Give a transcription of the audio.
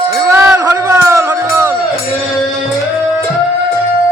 হরিবল, হরিবল, হরিবল।